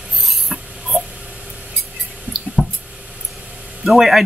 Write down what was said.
No, wait, I